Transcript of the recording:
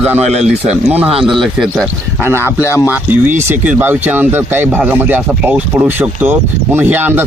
जाणवायला दिसेल, म्हणून हा अंदाज लक्षात आहे. आणि आपल्या 20, 21, 22च्या नंतर काही भागामध्ये असा पाऊस पडू शकतो, म्हणून हे अंदाज.